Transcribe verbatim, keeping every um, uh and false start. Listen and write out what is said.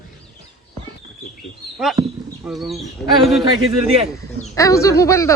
এই হুজুর, খাই খেজুর দিয়ে। এ হুজুর, মোবাইল দাও।